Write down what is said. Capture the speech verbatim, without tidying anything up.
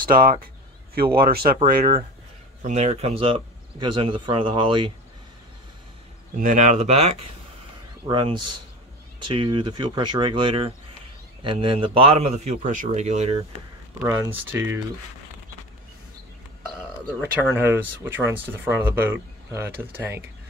Stock fuel water separator. From there it comes up, goes into the front of the Holley, and then out of the back runs to the fuel pressure regulator, and then the bottom of the fuel pressure regulator runs to uh, the return hose, which runs to the front of the boat, uh, to the tank.